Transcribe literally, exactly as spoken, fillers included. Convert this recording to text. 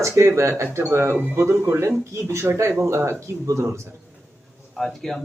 আজকে আহ, একটা আহ, উদ্বোধন করলেন, কি বিষয়টা এবং আহ, কি উদ্বোধন হলো স্যার? আজকে।